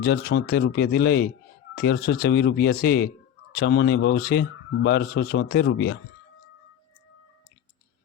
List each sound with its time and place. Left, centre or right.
0.0 s speech: left